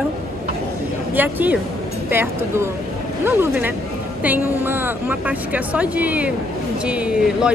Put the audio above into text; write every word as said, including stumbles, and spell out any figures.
E aqui, perto do... No Louvre, né? Tem uma, uma parte que é só de, de loja.